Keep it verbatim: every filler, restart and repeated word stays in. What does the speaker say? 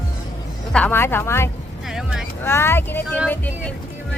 สาวไม้สาวไม้ ไหนทำไม ไปกินไอติมไอติมกิน